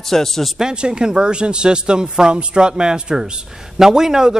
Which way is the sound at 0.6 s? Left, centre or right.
Centre.